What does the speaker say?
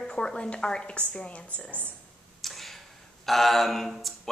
Portland art experiences?